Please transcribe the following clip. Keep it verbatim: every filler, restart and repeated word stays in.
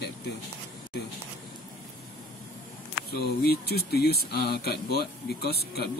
Adapter. So we choose to use uh, cardboard because cardboard.